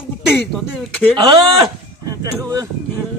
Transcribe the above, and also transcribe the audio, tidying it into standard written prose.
Tig tom ntej khiav.